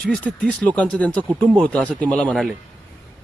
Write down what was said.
25 ते 30 लोकांचं त्यांचं कुटुंब होतं असं ते मला म्हणाले.